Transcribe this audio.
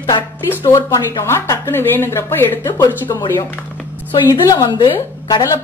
தட்டி ஸ்டோர் பண்ணிட்டோம்னா டக்குன்னு வேணுங்கிறப்ப எடுத்து பொரிச்சுக்க முடியும். ஸோ இதுல வந்து கடலை